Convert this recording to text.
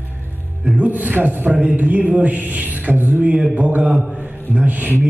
Ludzka sprawiedliwość skazuje Boga na śmierć.